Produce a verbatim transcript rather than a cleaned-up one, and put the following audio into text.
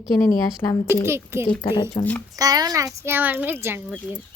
কিনে নিয়ে আসলাম যে কেক কেক কাটার জন্য, কারণ আজকে আমার মেয়ের জন্মদিন।